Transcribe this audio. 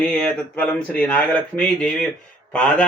ఏతత్ఫలం శ్రీ నాగలక్ష్మీ దేవి పాద.